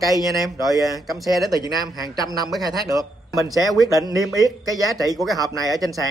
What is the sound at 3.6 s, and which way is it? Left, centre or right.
Speech, centre.